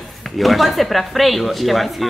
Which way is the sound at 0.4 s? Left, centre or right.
Centre.